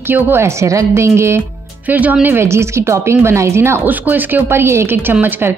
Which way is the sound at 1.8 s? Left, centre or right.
Right.